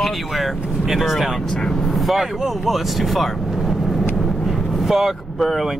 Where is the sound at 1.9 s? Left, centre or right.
Centre.